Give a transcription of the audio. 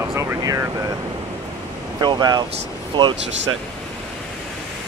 Over here, the fill valves, floats are set.